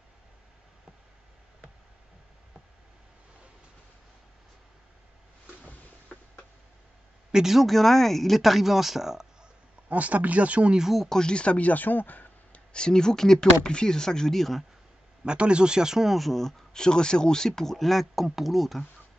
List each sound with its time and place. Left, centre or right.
7.3 s speech: centre
9.8 s speech: right
10.8 s speech: centre
11.1 s speech: centre; by 12.6 s left
12.7 s speech: centre
15.2 s speech: right; by 18.9 s centre